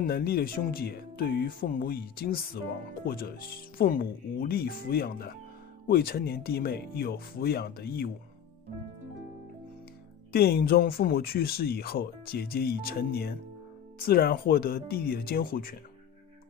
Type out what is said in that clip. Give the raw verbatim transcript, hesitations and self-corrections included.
能力的兄姐对于父母已经死亡或者父母无力抚养的未成年弟妹有抚养的义务。电影中，父母去世以后，姐姐已成年，自然获得弟弟的监护权。